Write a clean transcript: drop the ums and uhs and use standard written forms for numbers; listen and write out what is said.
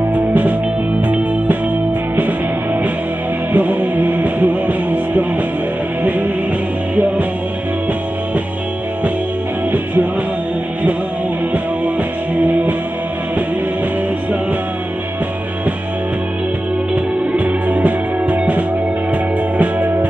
Hold me close, don't let me go. Drawn and cold, I want you all is all.